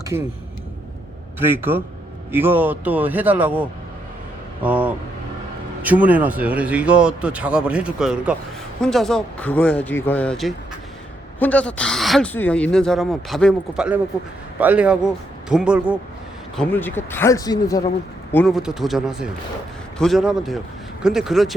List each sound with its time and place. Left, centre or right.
1.4 s a man's voice: centre
4.6 s a sound: centre
5.8 s speech: centre